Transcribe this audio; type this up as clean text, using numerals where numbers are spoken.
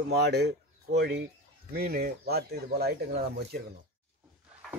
மாடு, கோழி, மீன், வாத்து இது போல் ஐட்டங்களை நம்ம வச்சுருக்கணும்.